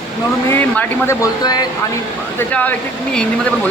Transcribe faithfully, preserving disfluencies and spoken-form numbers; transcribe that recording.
म्हणून मी मराठीमध्ये बोलतो आहे आणि त्याच्या व्यतिरिक्त मी हिंदीमध्ये पण बोलतो.